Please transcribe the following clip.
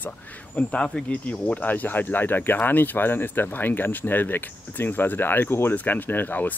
Und dafür geht die Roteiche halt leider gar nicht, weil dann ist der Wein ganz schnell weg, beziehungsweise der Alkohol ist ganz schnell raus.